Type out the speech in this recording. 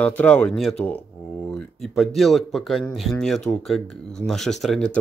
Отравы нету, и подделок пока нету, как в нашей стране-то.